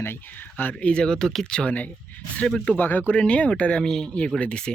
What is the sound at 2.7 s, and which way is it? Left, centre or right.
Speech, left.